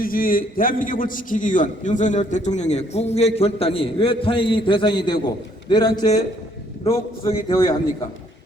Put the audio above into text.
대한민국을 지키기 위한 윤석열 대통령의 구국의 결단이 왜 탄핵이 대상이 되고 내란죄로 구속이 되어야 합니까?